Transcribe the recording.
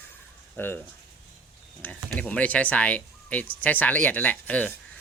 เออ นะอันนี้ผมไม่ได้ใช้ทรายใช้ทรายละเอียดนั่นแหละเออ